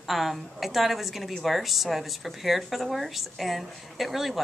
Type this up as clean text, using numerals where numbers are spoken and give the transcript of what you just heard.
I thought it was going to be worse, so I was prepared for the worst, and it really